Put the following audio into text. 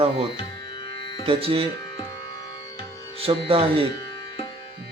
आहोत. त्याचे शब्द आहेत.